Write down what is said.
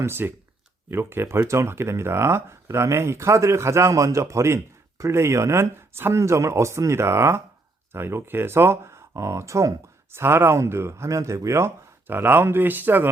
점씩 이렇게 벌점을 받게 됩니다. 그 다음에 이 카드를 가장 먼저 버린 플레이어는 3점을 얻습니다. 자, 이렇게 해서 총 4라운드 하면 되고요. 자, 라운드의 시작은